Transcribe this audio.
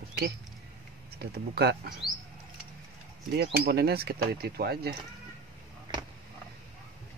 Oke, sudah terbuka. Dia komponennya sekitar itu aja.